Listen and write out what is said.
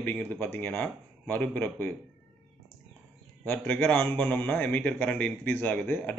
அப்படிங்கிறது பார்த்தீங்கன்னா மறுபிறப்பு. அதாவது ட்ரிகர் ஆன் பண்ணோம்னா emitter current increase ஆகுது. அட்